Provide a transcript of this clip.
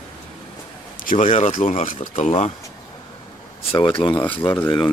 شوف غيرت لونها أخضر، طلع سوت لونها أخضر زي لون.